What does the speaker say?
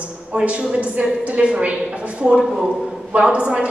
or ensure the delivery of affordable, well-designed